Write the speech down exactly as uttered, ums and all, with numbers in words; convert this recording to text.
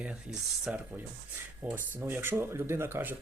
із церквою. Ось, ну, якщо людина каже,